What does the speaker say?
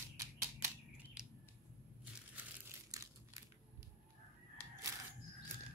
(no speech)